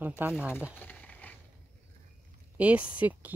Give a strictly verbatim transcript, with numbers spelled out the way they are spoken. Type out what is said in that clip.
Plantar nada. Esse aqui.